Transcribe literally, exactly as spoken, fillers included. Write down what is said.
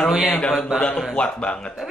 Pengaruhnya kuat banget. Muda tuh Kuat banget.